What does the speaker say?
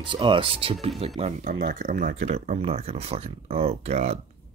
Us to be like, I'm not gonna fucking, oh god.